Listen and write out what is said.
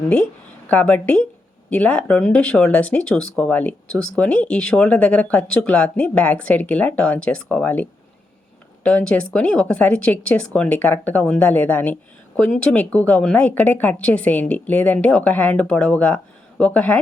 కాబట్టి ఇలా రెండు షోల్డర్స్ని చూసుకోవాలి. చూసుకొని ఈ షోల్డర్ దగ్గర ఖర్చు క్లాత్ని బ్యాక్ సైడ్కి ఇలా టర్న్ చేసుకోవాలి. టర్న్ చేసుకొని ఒకసారి చెక్ చేసుకోండి కరెక్ట్గా ఉందా లేదా అని. కొంచెం ఎక్కువగా ఉన్నా ఇక్కడే కట్ చేసేయండి, లేదంటే ఒక హ్యాండ్ పొడవుగా ఒక హ్యాండ్.